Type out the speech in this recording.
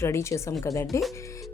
Ready చేసాం కదండి.